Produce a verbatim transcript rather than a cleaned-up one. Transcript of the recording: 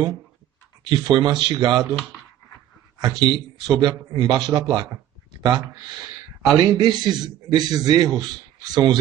Que foi mastigado aqui sobre a, embaixo da placa, tá? Além desses, desses erros, são os